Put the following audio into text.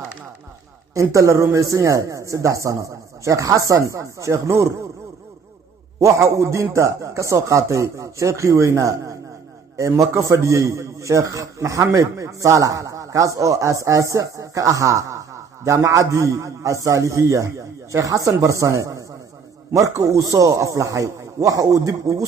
Inta la rumaysan yahay 3 sano. Sheekh Xasan Sheekh Nuur waxa uu diinta ka soo qaatay sheekhii weynaa ee Mako fadhiyey, Sheekh Maxamed Saalax, kaas oo aas-aase ka ahaa jaamacaddii Asaalixiya. Sheekh Xasan Barsane marka uu soo aflaxay waxa uu dib ugu.